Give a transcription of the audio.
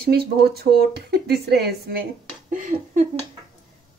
किशमिश बहुत छोटे दिख रहे हैं इसमें।